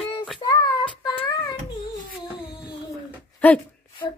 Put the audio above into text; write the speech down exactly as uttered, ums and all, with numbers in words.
सा पानी। है।